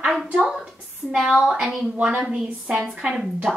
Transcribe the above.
I don't smell any one of these scents kind of